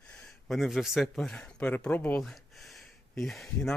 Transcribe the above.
Вони вже все перепробували і інакше.